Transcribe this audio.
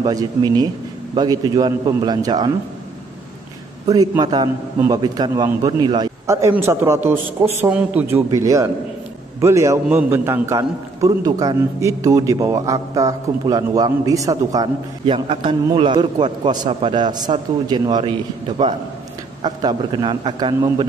Bajet mini bagi tujuan pembelanjaan perkhidmatan membabitkan wang bernilai RM107 bilion. Beliau membentangkan peruntukan itu di bawah Akta Kumpulan Wang Disatukan yang akan mula berkuat kuasa pada 1 Januari depan. Akta berkenaan akan